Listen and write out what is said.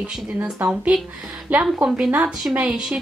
Și din ăsta un pic. Le-am combinat și mi-a ieșit.